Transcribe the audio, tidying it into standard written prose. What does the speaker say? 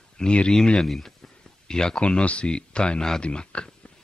Nije Rimljanin, iako nosi taj nadimak.